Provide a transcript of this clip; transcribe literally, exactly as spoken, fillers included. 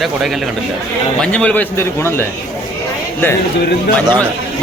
കൊടൈക്കനാൽ കണ്ടില്ല. മഞ്ഞുമ്മൽ ബോയ്സിന്റെ ഒരു ഗുണല്ലേ, അല്ലേ? മഞ്ഞുമൽ.